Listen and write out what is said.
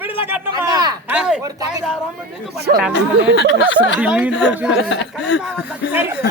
வீடுலாம் கட்டணுமா? ஒரு தங்கச்சி. சரி.